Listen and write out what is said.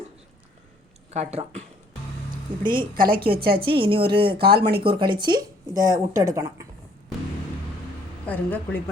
காட்டுறோம். இப்படி கலக்கி வச்சாச்சு. இனி ஒரு கால் மணிக்கூர் கழித்து இதை விட்டு எடுக்கணும். பாருங்கள், குழி.